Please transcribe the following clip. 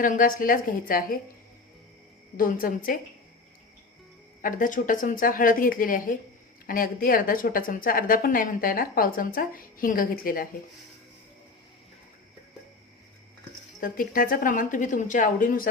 रंग असलेलाच घ्यायचा आहे. 2 चमचे, अर्धा छोटा चमचा हळद घेतलेली आहे आणि अगदी अर्धा छोटा चमचा, अर्धा पण नाही म्हणता येणार, पाव चमचा हिंग घेतलेला आहे. तर तिखटाचं प्रमाण तुम्ही तुमच्या आवडीनुसार.